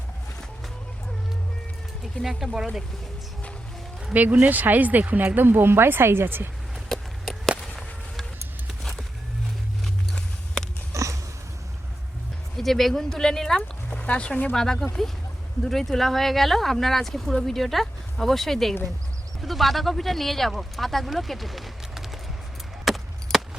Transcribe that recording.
এখানে একটা বড় দেখতে পাচ্ছি। বেগুনের সাইজ দেখুন, একদম বোম্বাই সাইজ আছে। এই যে বেগুন তুলে নিলাম, তার সঙ্গে বাঁধাকপি দুটোই তোলা হয়ে গেল। আপনারা আজকে পুরো ভিডিওটা অবশ্যই দেখবেন। শুধু বাঁধাকপিটা নিয়ে যাব, পাতাগুলো কেটে দেবো।